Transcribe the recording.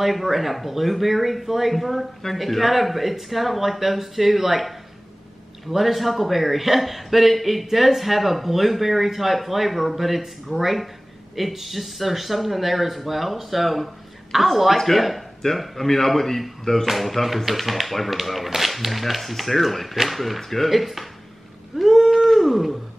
Flavor and a blueberry flavor. It's kind of like those two. Like, what is huckleberry? But it does have a blueberry type flavor, but it's grape. It's just, there's something there as well. So I like it. Yeah, I mean, I wouldn't eat those all the time because that's not a flavor that I would necessarily pick, but it's good. It's, ooh.